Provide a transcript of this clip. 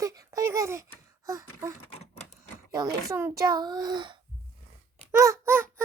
돼. 빨리 가야 돼. 여기 숨자.